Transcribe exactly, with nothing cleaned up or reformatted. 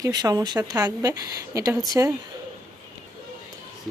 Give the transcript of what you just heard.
সমস্যা থাকবে। এটা হচ্ছে।